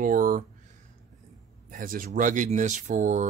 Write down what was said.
Has this ruggedness for